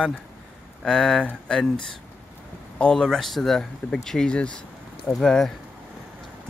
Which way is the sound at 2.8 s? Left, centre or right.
Centre.